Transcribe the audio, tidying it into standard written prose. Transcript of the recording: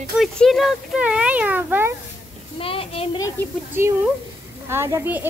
कुछ ही लोग तो है यहाँ पर। मैं एमरे की पुच्ची हूँ। जब ये।